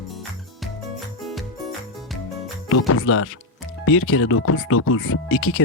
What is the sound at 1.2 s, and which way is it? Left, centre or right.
Music, centre.